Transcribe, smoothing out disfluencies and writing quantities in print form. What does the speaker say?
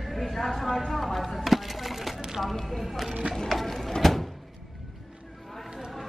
That's what I told him. I said, so I tell you the truth, I'm just gonna tell you.